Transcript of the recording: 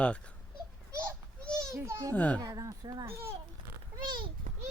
Bak. Türkiye değil adamsın.